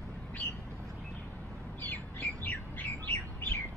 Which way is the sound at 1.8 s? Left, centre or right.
Left.